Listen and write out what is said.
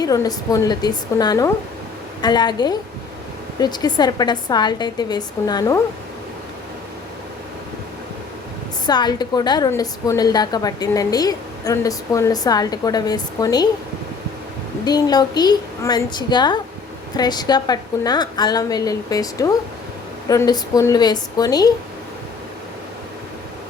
2 స్పూన్లు తీసుకున్నాను. అలాగే రుచికి సరిపడా సాల్ట్ అయితే వేసుకున్నాను. సాల్ట్ కూడా 2 స్పూన్ల దాకా పట్టిందండి. 2 స్పూన్లు సాల్ట్ కూడా వేసుకొని దీనిలోకి మంచిగా ఫ్రెష్గా పట్టుకున్న అల్లం వెల్లుల్లి పేస్టు 2 స్పూన్లు వేసుకొని.